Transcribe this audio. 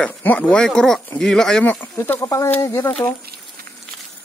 Mak, dua ekor, Mak. Gila ayam, Mak. Tutup kepalanya dia langsung.